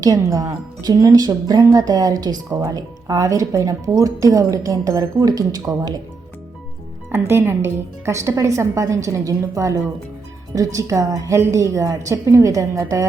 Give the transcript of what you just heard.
ముఖ్యంగా జున్నుని శుభ్రంగా తయారు చేసుకోవాలి. ఆవిరి పైన పూర్తిగా ఉడికేంత వరకు ఉడికించుకోవాలి. అంతేనండి, కష్టపడి సంపాదించిన జున్ను పాలు రుచిగా, హెల్తీగా చెప్పిన విధంగా తయారు.